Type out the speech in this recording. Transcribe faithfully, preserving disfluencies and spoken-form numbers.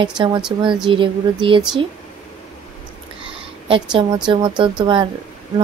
এক চামচের মতো জিরে গুঁড়ো দিয়েছি, এক চামচের মতো তোমার।